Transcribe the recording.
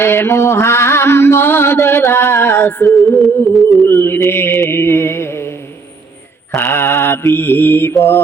মুহাম্মদ রাসূল রে হাবিব।